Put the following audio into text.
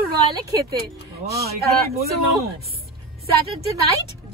রয়্যালে খেতে। Saturday night.